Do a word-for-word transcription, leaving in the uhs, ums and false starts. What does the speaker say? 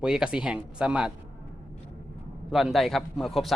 ปุ๋ยกะสิแห้งสามารถ ร่อนได้ครับเมื่อครบ